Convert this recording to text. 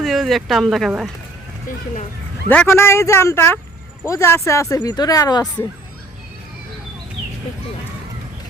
ওই যে একটা আম দেখা যায়, দেখো না, এই যে আমটা, ও যে আছে আছে, ভিতরে আরো আছে।